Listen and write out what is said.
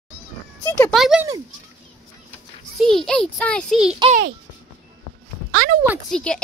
Chica by women. Chica. I don't want Chica.